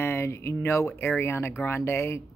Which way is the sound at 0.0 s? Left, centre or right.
Left.